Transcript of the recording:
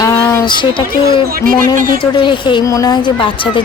সেটাকে মনের ভিতরে রেখেই মনে হয় যে বাচ্চাদের।